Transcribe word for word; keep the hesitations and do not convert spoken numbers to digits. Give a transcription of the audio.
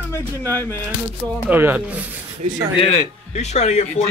Make your night, man. That's all I'm Oh god. He's trying to get it. He's trying to get four.